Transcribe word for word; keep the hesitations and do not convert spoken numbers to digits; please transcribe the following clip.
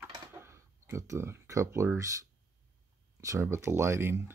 Got the couplers. Sorry about the lighting.